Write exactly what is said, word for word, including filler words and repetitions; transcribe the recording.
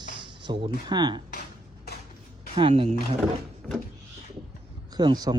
ศูนย์ห้า ห้าหนึ่งนะครับ เครื่อง